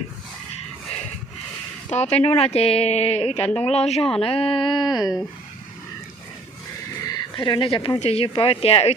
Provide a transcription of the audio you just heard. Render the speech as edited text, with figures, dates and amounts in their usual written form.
Tao bên nó là chị ư trận đông lo rõ nữa. Cái đó này cho phong chỉ bao tiền.